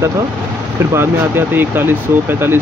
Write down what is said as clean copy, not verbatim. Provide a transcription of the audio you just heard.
था, फिर बाद में आते आते 4100, 45।